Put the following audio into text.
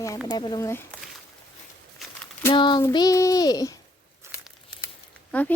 หญ่ปานใดปะลุงเอ้ย น้องบี้ มาพี